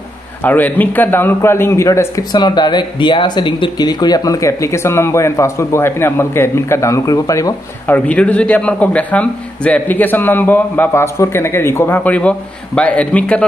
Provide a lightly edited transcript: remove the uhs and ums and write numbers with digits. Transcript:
আৰু admit card download কৰা link ভিডিঅ' ডেছক্ৰিপশ্যনত ডাইৰেক্ট দিয়া আছে। লিংকটোত ক্লিক কৰি আপোনালোকে application number and password বহাই পিনে আপোনালোকে admit card download কৰিব পাৰিব। আৰু ভিডিঅ'টো যদি আপোনালোকক দেখাম যে এপ্লিকেশ্যন নম্বৰ বা পাছৱৰ্ড কেনেকৈ ৰিকভাৰ কৰিব বা এডমিট কাৰ্ডৰ।